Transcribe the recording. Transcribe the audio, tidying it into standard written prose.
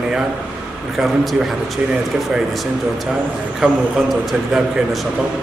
Marka runtii waxaan rajeynaya inaad ka faa'iidaysan doontaan, ka muuqan doonta nidaamkeena shaqo.